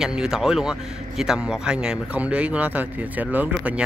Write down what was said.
Nhanh như thổi luôn á, chỉ tầm 1-2 ngày mình không để ý của nó thôi thì sẽ lớn rất là nhanh.